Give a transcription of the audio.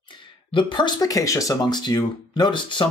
The perspicacious amongst you noticed